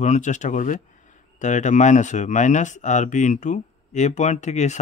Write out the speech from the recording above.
ঘোরানোর চেষ্টা করবে, তাহলে এটা মাইনাস হবে, minus R B into A point থেকে।